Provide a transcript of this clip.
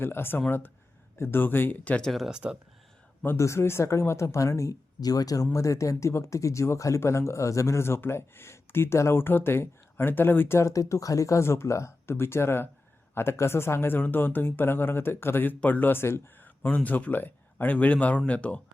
असं म्हणत ते दोघंही चर्चा करत असतात. मग दुसऱ्या दिवशी सकाळी मात्र माननी जीवाच्या रूममध्ये येते आणि ती बघते की जीवा खाली पलंग जमिनीवर झोपलाय. ती त्याला उठवते आणि त्याला विचारते, तू खाली का झोपला? तो बिचारा आता कसं सांगायचं म्हणून तो म्हणतो, मी पलंगावर कदाचित पडलो असेल म्हणून झोपलो आहे आणि वेळ मारून नेतो.